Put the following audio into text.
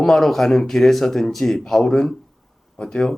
로마로 가는 길에서든지 바울은 어때요?